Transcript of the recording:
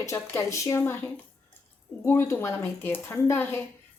याच्यात कॅल्शियम आहे. गूळ तुम्हाला माहिती आहे थंड आहे.